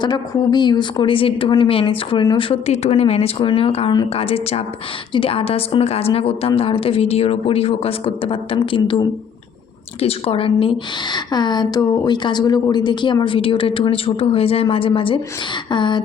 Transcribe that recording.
কথাটা খুবই ইউজ করি যে একটুখানি ম্যানেজ করে নিও, সত্যি একটুখানি ম্যানেজ করে নিও, কারণ কাজের চাপ, যদি আদার্স কোনো কাজ না করতাম তাহলে তো ভিডিওর ওপরই ফোকাস করতে পারতাম, কিন্তু কিছু করার নেই। তো ওই কাজগুলো করি দেখি আমার ভিডিওটা একটুখানি ছোটো হয়ে যায় মাঝে মাঝে।